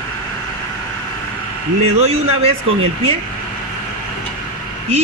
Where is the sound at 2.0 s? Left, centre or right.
Centre.